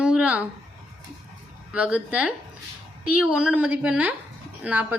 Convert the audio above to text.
100ஆ வகுத்தல் டி ஒன்னோட மதிப்பு என்ன? 40.